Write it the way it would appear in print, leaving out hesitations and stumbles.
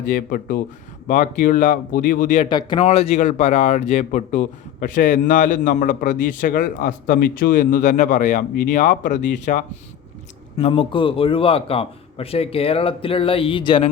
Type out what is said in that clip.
പരാജയപ്പെട്ടു. ബാക്കിയുള്ള പുതിയ പുതിയ ടെക്നോളജികൾ പരാജയപ്പെട്ടു. പക്ഷേ എന്നാലും നമ്മുടെ പ്രതീക്ഷകൾ അസ്തമിച്ചു എന്ന് തന്നെ പറയാം. ഇനി ആ പ്രതീക്ഷ നമുക്ക് ഒഴിവാക്കാം. പക്ഷേ കേരളത്തിലുള്ള ഈ.